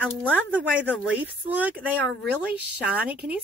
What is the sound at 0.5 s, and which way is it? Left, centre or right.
Speech, centre.